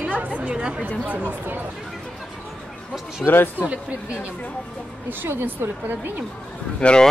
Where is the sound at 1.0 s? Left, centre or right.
Right.